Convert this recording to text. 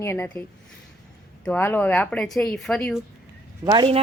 નથી. તો હાલો, હવે આપણે છે એ ફર્યું વાળી.